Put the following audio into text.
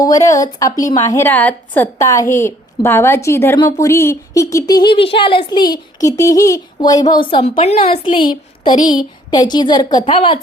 तोवरच आपली माहेरात सत्ता आहे. भावाची धर्मपुरी ही कितीही विशाल असली, कितीही वैभव संपन्न असली, तरी त्याची जर कथा.